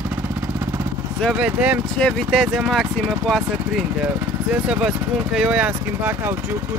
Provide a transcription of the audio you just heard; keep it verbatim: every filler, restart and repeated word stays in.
Să vedem ce viteză maximă poate să prindă. Țin să vă spun că eu i-am schimbat cauciucuri.